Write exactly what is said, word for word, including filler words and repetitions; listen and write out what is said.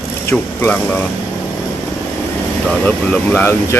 ជុះខ្លាំងដល់ដល់ទៅព្រលឹមឡើងចេះ។